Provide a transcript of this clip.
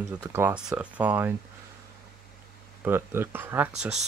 Of the glass that are fine, but the cracks are